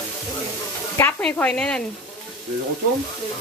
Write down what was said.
กลับให้ข่อยแน่นั่น Je retourne.